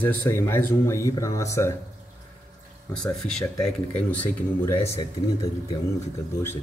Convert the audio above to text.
É isso aí, mais um aí para nossa ficha técnica aí, não sei que número é, se é 30, 31, 32,